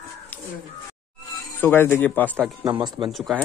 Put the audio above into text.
So guys देखिए pasta कितना मस्त बन चुका है।